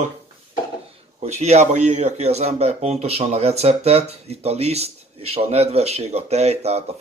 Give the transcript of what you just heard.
Hogy hiába írja ki az ember pontosan a receptet, itt a liszt és a nedvesség, a tej, tehát a